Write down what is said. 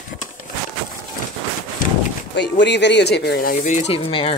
Wait, what are you videotaping right now? You're videotaping my arm.